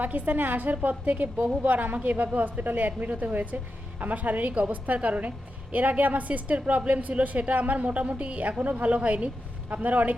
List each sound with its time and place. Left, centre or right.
0.0 s a woman's voice: right